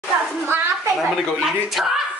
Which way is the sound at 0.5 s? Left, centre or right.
Right.